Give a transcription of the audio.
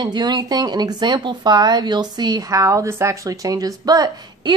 Do anything. In example 5, you'll see how this actually changes, but